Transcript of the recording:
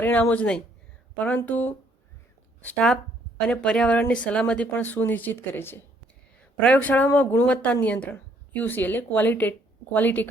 પરિણામો જ નહીં, પરંતુ સ્ટાફ અને પર્યાવરણની સલામતી પણ સુનિશ્ચિત કરે છે. પ્રયોગશાળામાં ગુણવત્તા નિયંત્રણ, ક્યુસી એટલે ક્વોલિટી.